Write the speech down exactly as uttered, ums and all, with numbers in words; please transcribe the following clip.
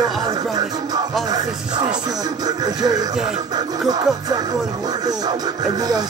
All the brothers, all the sisters, stay strong. Enjoy your day. Cook up something wonderful. And you know.